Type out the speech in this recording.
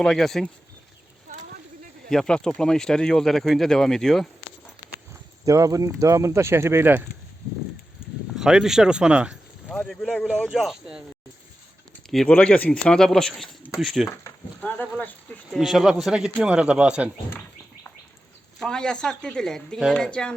Kolay gelsin. Yaprak toplama işleri Yoldere köyünde devam ediyor. Devamında Şehri Bey'le. Hayırlı işler Osman'a. Hadi güle güle hoca. İyi kolay gelsin. Sana da bulaşık düştü. Bana da bulaşık düştü. İnşallah bu sene gitmiyorsun herhalde bazen. Bana yasak dediler. Dinleneceğim.